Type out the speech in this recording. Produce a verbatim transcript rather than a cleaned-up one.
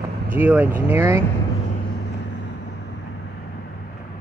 Geoengineering.